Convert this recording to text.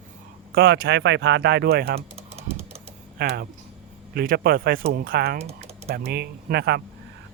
ก็ใช้ไฟพาร์ทได้ด้วยครับ หรือจะเปิดไฟสูงค้างแบบนี้นะครับ